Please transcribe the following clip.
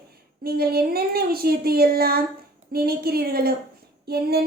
நீங்கள் என்னென்ன விஷயத்தை எல்லாம் நினைக்கிறீர்களோ, என்னென்ன